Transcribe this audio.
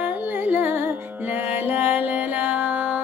La la la la la.